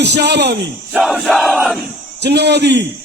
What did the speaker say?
ရှားပါမည်။ ရှောင်ရှားပါမည်။ ကျွန်တော်သည်။